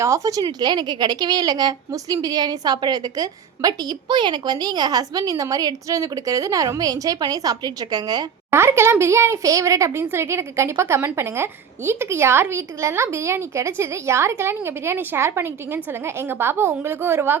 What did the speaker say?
ஆப்பர்ச்சுனிட்டியில் எனக்கு கிடைக்கவே இல்லைங்க முஸ்லீம் பிரியாணி சாப்பிட்றதுக்கு. பட் இப்போ எனக்கு வந்து எங்கள் ஹஸ்பண்ட் இந்த மாதிரி எடுத்துகிட்டு வந்து கொடுக்கறது நான் ரொம்ப என்ஜாய் பண்ணி சாப்பிட்டுட்டு இருக்கேங்க. யாருக்கெல்லாம் பிரியாணி ஃபேவரட் அப்படின்னு சொல்லிட்டு எனக்கு கண்டிப்பாக கமெண்ட் பண்ணுங்கள். வீட்டுக்கு யார் வீட்டுலலாம் பிரியாணி கிடைச்சிது, யாருக்கெல்லாம் நீங்கள் பிரியாணி ஷேர் பண்ணிக்கிட்டீங்கன்னு சொல்லுங்கள். எங்கள் பாப்பா உங்களுக்கும் ஒரு வா.